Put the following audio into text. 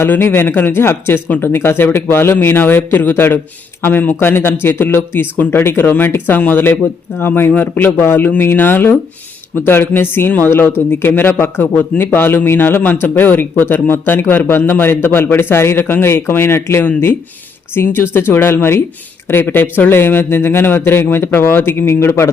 బాలుని వెనక నుంచి హక్ చేసుకుంటుంది. కాసేపటికి బాలు మీనా వైపు తిరుగుతాడు. ఆమె ముఖాన్ని తన చేతుల్లోకి తీసుకుంటాడు. ఇక రొమాంటిక్ సాంగ్ మొదలైపోతుంది. ఆ మైమరుపులో బాలు మీనాలు ముద్దాడుకునే సీన్ మొదలవుతుంది. కెమెరా పక్కకు పోతుంది. బాలు మీనాలు మంచంపై ఒరిగిపోతారు. మొత్తానికి వారి బంధం మరింత బలపడి శారీరకంగా ఏకమైనట్లే ఉంది. సీన్ చూస్తే చూడాలి మరి రేపటి ఎపిసోడ్లో ఏమైతుంది. నిజంగానే వారిద్దరు ఏకమైతే ప్రభావతికి మింగుడు పడదు.